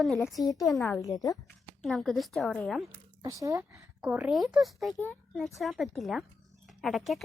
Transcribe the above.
ഒന്നുമില്ല, ചീത്തയൊന്നും ആവില്ല ഇത്. നമുക്കിത് സ്റ്റോർ ചെയ്യാം. പക്ഷേ കുറേ ദിവസത്തേക്ക് എന്ന് വെച്ചാൽ പറ്റില്ല, ഇടയ്ക്കൊക്കെ.